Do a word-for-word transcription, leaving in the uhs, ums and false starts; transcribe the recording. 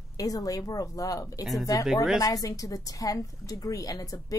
Is a labor of love. It's event And it's a big risk. organizing to the tenth degree, and it's a big